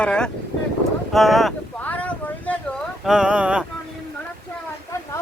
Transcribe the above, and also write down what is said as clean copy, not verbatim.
ಹಾಂ. ಭಾಳ ಒಳ್ಳೇದು. ಹಾಂ ಹಾಂ. ನೀನ್ ಮನಸ್ಸು ಅಂತ.